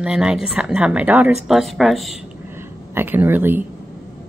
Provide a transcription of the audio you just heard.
And then I just happen to have my daughter's blush brush. I can really